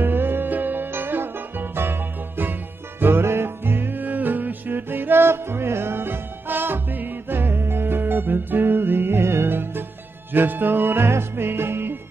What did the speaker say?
But if you should need a friend, I'll be there until the end. Just don't ask me.